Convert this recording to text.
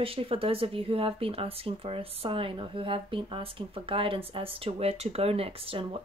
Especially for those of you who have been asking for a sign or who have been asking for guidance as to where to go next and what